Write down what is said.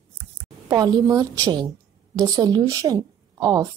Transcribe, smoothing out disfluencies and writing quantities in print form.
Polymer chain. The solution of